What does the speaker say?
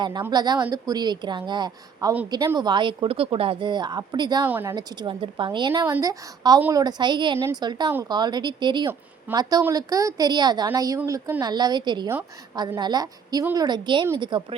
நம்மள தான் வந்து குறி வைக்கிறாங்க, அவங்கக்கிட்ட நம்ம வாயை கொடுக்கக்கூடாது அப்படி தான் அவங்க நினச்சிட்டு வந்திருப்பாங்க. ஏன்னா வந்து அவங்களோட சைகை என்னன்னு சொல்லிட்டு அவங்களுக்கு ஆல்ரெடி தெரியும். மற்றவங்களுக்கு தெரியாது, ஆனால் இவங்களுக்கு நல்லாவே தெரியும். அதனால இவங்களோட கேம் இதுக்கப்புறம்.